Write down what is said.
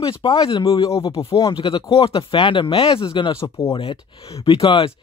Be surprised if the movie overperforms because, of course, the fandom is going to support it because